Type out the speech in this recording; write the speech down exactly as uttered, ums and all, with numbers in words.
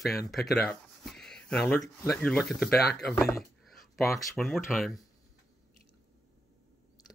Fan, pick it up. And I'll look, let you look at the back of the box one more time.